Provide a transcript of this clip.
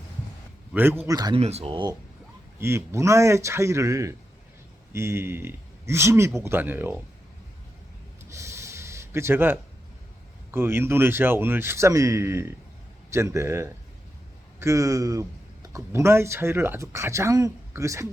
외국을 다니면서 이 문화의 차이를 유심히 보고 다녀요. 제가 인도네시아 오늘 13일째인데 그 문화의 차이를 아주 가장.